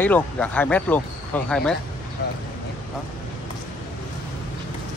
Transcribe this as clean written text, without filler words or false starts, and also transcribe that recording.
Luôn, gần 2 mét luôn, hơn 2 mét. Đó.